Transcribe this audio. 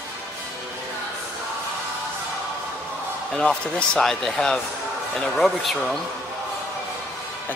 And off to this side, they have an aerobics room. And